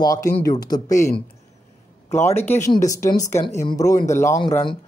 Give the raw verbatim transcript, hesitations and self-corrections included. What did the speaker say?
Walking due to the pain. Claudication distance can improve in the long run.